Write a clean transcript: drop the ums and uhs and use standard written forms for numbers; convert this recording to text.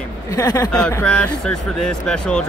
Crash, search for this, special,